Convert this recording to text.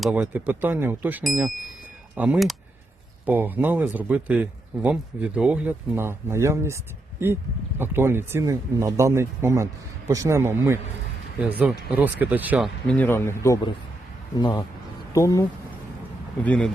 Задавайте питання, уточнення. А ми погнали зробити вам відеогляд на наявність і актуальні ціни на даний момент. Почнемо ми з розкидача мінеральних добрив на тонну. Він